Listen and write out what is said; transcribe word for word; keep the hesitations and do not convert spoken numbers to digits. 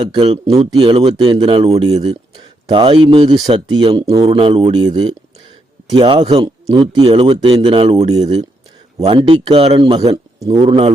நூற்றி எழுபத்தைந்து நாள் ஓடியது. தாய் மீது சத்தியம் நூறு நாள் ஓடியது. தியாகம் நூற்றி எழுபத்தைந்து நாள் ஓடியது. வண்டிக்காரன் மகன் நூறு நாள்.